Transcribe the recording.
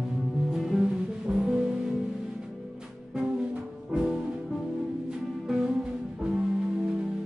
(no speech)